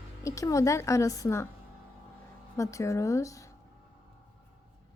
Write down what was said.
İki model arasına batıyoruz.